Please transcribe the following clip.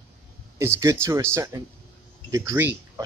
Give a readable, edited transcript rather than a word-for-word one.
It's good to a certain degree, a